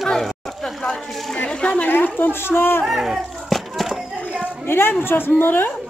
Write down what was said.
Evet, hemen yumurtlamışlar. Nereye vuracağız bunları?